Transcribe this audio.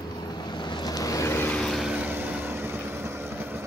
(no speech)